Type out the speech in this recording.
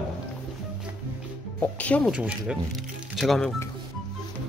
키 한번 줘보실래요? 제가 한번 해볼게요.